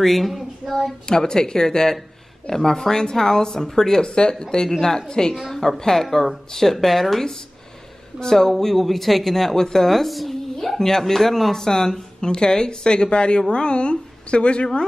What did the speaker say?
I would take care of that at my friend's house. I'm pretty upset that they do not take or pack or ship batteries. So we will be taking that with us. Yep, leave that alone, son. Okay, say goodbye to your room. So where's your room?